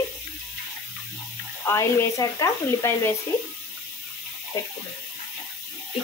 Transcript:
Oil వేసాక ఉల్లిపాయలు వేసి పెట్టుకున్నాం.